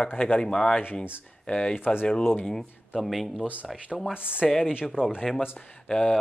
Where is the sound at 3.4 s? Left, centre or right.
Right.